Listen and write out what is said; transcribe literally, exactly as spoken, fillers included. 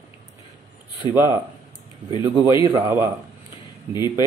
శివ వెలుగువై రావా, నీపై.